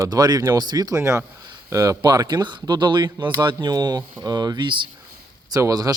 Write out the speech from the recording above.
Два рівня освітлення, паркінг додали на задню вісь. Це у вас.